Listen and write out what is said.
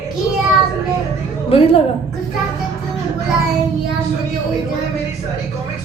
KIA आपने? बघितलं का? गुस्सा से क्यों बुलाया मुझे इधर?